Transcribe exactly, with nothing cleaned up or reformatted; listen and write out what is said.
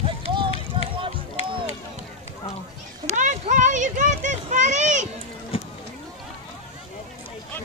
Hey, Cole, you gotta watch the ball. Oh. Come on, Cole, you got this, buddy!